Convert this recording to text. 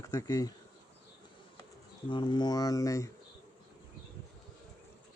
Такий нормальний.